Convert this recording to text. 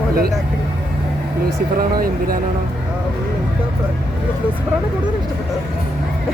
മോഹൻലാലിന്റെ ആക്ടിങ്. ലൂസിഫറാണോ എമ്പുരാനാണോ? എനിക്ക് ലൂസിഫറാണ് കൂടുതൽ ഇഷ്ടപ്പെട്ടത്.